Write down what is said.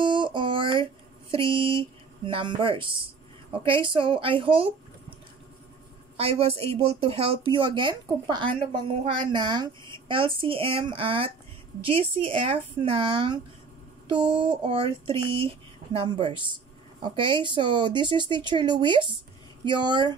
Or 3 numbers. Okay, so I hope I was able to help you again kung paano manguha ng LCM at GCF ng 2 or 3 numbers. Okay, so this is Teacher Louise, your